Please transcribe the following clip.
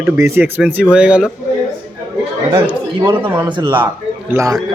একটু বেশি এক্সপেন্সিভ হয়ে গেল। এটা কি বলতো, মানুষের লাক। লাক।